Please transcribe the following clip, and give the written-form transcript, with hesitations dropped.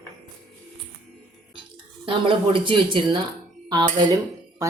നമ്മൾ പൊടിച്ചു വെച്ചിരുന്ന അവലും.